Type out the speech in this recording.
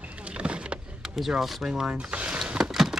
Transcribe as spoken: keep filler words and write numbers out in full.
These are all swing lines.